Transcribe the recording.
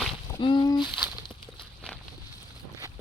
อืม